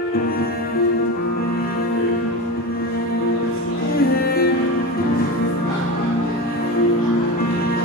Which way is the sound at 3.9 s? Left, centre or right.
Left.